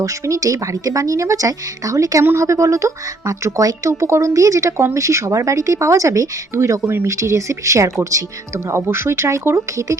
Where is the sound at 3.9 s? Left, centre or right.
Right.